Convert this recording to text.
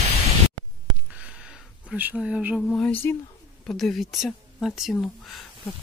Прийшла я вже в магазин, подивіться на ціну.